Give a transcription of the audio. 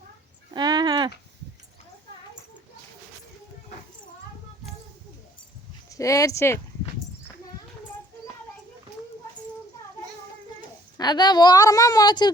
ஆஹா. சரி சரி, அதான் ஓரமாக முளைச்சிருக்கு.